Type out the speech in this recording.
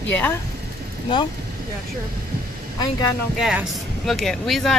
Yeah? No? Yeah, sure. I ain't got no gas. Look at, we's on.